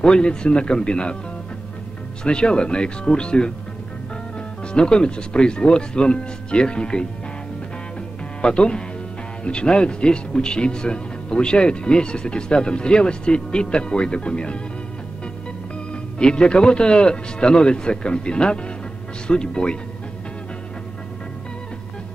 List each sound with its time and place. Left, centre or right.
0.0 s speech: centre
2.2 s speech: left
4.7 s speech: left
8.4 s speech: left
15.9 s speech: left